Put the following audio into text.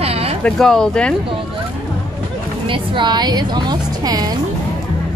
The golden. Miss Rye is almost 10.